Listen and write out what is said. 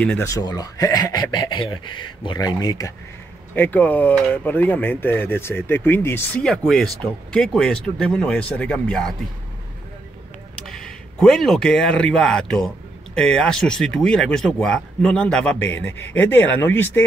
Da solo. Beh, vorrei mica. Ecco, praticamente del 7. Quindi sia questo che questo devono essere cambiati. Quello che è arrivato a sostituire questo qua non andava bene ed erano gli stessi.